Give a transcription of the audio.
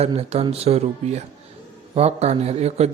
1300 રૂપિયા. વાંકાનેર 1000.